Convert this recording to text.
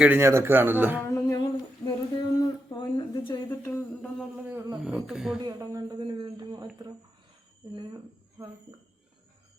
കഴിഞ്ഞ് കിടക്കുകയാണല്ലോ. കാരണം ഞങ്ങൾ വെറുതെ ഒന്ന് ഇത് ചെയ്തിട്ടുണ്ടെന്നുള്ളതേ ഉള്ളൂ. അപ്പുറത്ത് പൊടി അടങ്ങേണ്ടതിന് വേണ്ടി മാത്രം. പിന്നെ.